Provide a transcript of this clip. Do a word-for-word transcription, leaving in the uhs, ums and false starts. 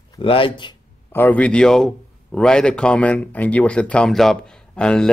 Like our video, write a comment, and give us a thumbs up, and